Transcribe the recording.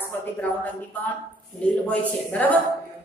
પડતી બ્રાઉન રંગની પણ લીલ હોય છે, બરાબર?